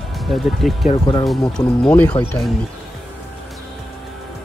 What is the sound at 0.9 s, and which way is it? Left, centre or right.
Speech, centre.